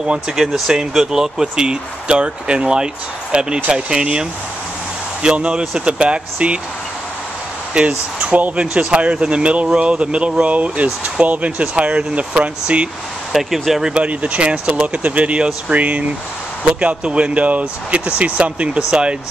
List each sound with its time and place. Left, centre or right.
0.0 s speech: centre
7.7 s speech: right
13.3 s speech: centre
13.9 s speech: right